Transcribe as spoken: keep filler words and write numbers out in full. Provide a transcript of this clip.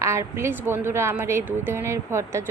আর please বন্ধুরা, আমার এই দুই ধরনের ভর্তা।